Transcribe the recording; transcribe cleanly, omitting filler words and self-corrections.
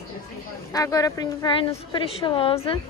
Agora pro inverno, super estilosa.